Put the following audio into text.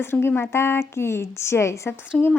सप्तशृंगी माता की जय. सप्तशृंगी.